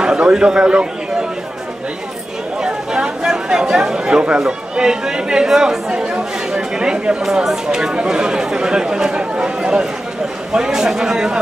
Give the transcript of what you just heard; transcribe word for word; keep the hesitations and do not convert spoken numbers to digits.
दो ही दो फैल दो, दो फैल दो। भेज दो जी, भेज दो।